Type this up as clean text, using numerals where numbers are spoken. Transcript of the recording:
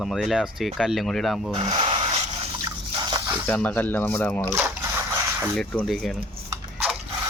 നമ്മൾ ലാസ്റ്റ് കല്ലും കൂടി ഇടാൻ പോകുന്നു. ഈ കാണുന്ന കല്ലാണ് നമ്മൾ ഇടാൻ പോകുന്നത്. കല്ലിട്ടുകൊണ്ടിരിക്കുകയാണ്.